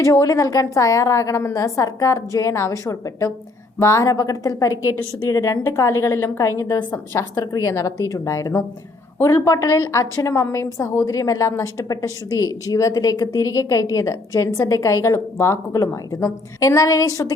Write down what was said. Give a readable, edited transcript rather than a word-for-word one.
ജോലി നൽകാൻ തയ്യാറാകണമെന്ന് സർക്കാർ ജയൻ ആവശ്യപ്പെട്ടു. വാഹനാപകടത്തിൽ പരിക്കേറ്റ ശ്രുതിയുടെ രണ്ട് കാലുകളിലും കഴിഞ്ഞ ദിവസം ശസ്ത്രക്രിയ നടത്തിയിട്ടുണ്ടായിരുന്നു. ഉരുൾപൊട്ടലിൽ അച്ഛനും അമ്മയും സഹോദരിയുമെല്ലാം നഷ്ടപ്പെട്ട ശ്രുതിയെ ജീവിതത്തിലേക്ക് തിരികെ കയറ്റിയത് ജെൻസന്റെ കൈകളും വാക്കുകളുമായിരുന്നു. എന്നാൽ ഇനി ശ്രുതി.